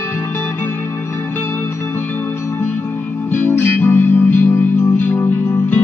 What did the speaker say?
(no speech)